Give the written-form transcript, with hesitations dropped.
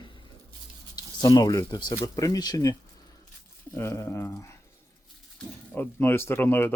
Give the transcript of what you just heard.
Встановлюєте в себе в приміщенні. Одною стороною.